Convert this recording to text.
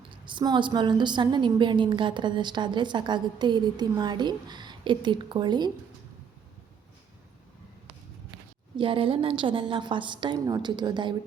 Small small ಒಂದು ಸಣ್ಣ ನಿಂಬೆಹಣ್ಣಿನ ಗಾತ್ರದಷ್ಟಾದರೆ ಸಾಕಾಗುತ್ತೆ. ಈ ರೀತಿ ಮಾಡಿ ಎತ್ತಿಟ್ಕೊಳ್ಳಿ. ಯಾರೆಲ್ಲ ನನ್ನ ಚಾನಲ್ನ ಫಸ್ಟ್ ಟೈಮ್ ನೋಡ್ತಿದ್ರು, ದಯವಿಟ್ಟು.